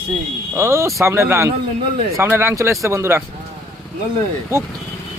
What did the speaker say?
ও সামনের রাং, সামনের রাং চলে এসছে বন্ধুরা। খুব।